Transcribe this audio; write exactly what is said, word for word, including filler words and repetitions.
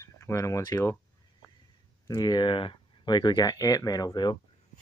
Random ones here. Yeah, like we got Ant-Man over here.